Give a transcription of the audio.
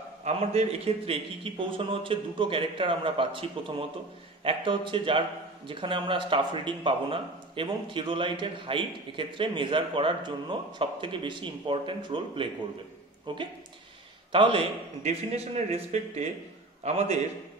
আমাদের এক্ষেত্রে কি কি পৌঁছানো হচ্ছে, দুটো ক্যারেক্টার আমরা পাচ্ছি। প্রথমত একটা হচ্ছে যেখানে আমরা স্টাফ রিডিং পাবো না, এবং থিওডোলাইটের হাইট এক্ষেত্রে মেজার করার জন্য সব থেকে বেশি important role play করবে। ওকে, তাহলে ডেফিনেশনের রেসপেক্টে আমাদের